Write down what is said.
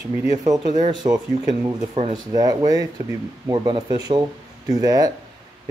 Media filter there, so if you can move the furnace that way to be more beneficial, do that.